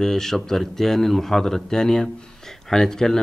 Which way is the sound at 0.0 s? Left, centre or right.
Centre.